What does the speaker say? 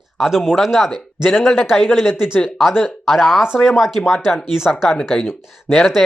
അത് മുടങ്ങാതെ ജനങ്ങളുടെ കൈകളിൽ എത്തിച്ച് അത് ഒരാശ്രയമാക്കി മാറ്റാൻ ഈ സർക്കാരിന് കഴിഞ്ഞു. നേരത്തെ.